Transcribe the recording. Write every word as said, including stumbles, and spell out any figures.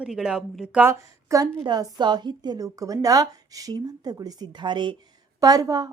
ಮೂಲಕ ಕನ್ನಡ ಸಾಹಿತ್ಯ ಲೋಕವನ್ನ ಶ್ರೀಮಂತಗೊಳಿಸಿದ್ದಾರೆ. ಪರ್ವ.